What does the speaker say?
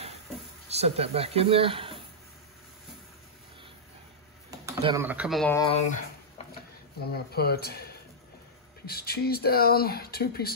Set that back in there. Then I'm gonna come along and I'm gonna put a piece of cheese down, two pieces.